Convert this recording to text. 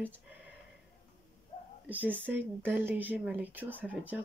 J'essaye d'alléger ma lecture, ça veut dire.